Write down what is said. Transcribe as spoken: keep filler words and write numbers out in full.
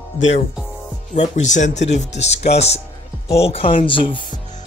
Their representative discuss all kinds of